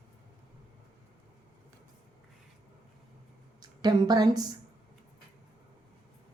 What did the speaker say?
Temperance.